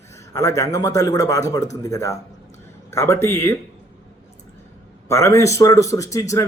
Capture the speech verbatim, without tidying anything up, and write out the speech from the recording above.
అలా గంగమ్మ తల్లి కూడా బాధపడుతుంది కదా. కాబట్టి పరమేశ్వరుడు సృష్టించిన.